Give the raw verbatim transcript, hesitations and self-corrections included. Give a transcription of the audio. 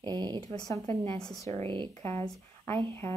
It was something necessary because I had.